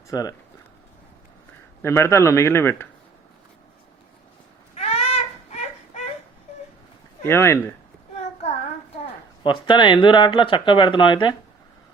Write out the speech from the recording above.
సరే నేను పెడతాను, నువ్వు మిగిలిన పెట్టు. ఏమైంది? వస్తానే, ఎందుకు రావట్లా? చక్కగా పెడుతున్నావు అయితే.